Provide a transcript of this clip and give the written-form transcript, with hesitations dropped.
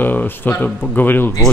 что-то говорил.